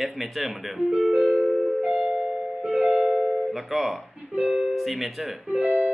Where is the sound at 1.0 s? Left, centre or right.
Centre.